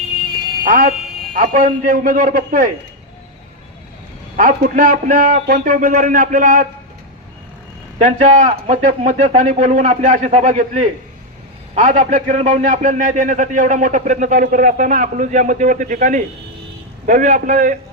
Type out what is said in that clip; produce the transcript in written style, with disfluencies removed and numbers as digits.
आज आपण जे उमेदवार बघतोय, आज कुठल्या आपल्या कोणत्या उमेदवारांनी आपल्याला आज त्यांच्या मध्यस्थानी बोलवून आपली अशी सभा घेतली. आज आपल्या किरण भाऊंनी आपल्याला न्याय देण्यासाठी एवढा मोठा प्रयत्न चालू करत असताना अकलूज या मध्यवर्ती ठिकाणी भव्य आपलं.